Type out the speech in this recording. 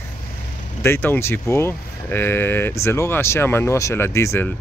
די טעון שיפור. זה לא רעשי המנוע של הדיזל.